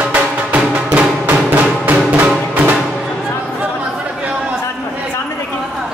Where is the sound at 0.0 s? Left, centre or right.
Right.